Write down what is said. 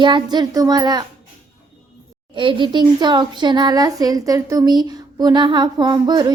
यात जर तुम्हाला एडिटिंगचा ऑप्शन आला असेल तर तुम्ही पुन्हा हा फॉर्म भरू.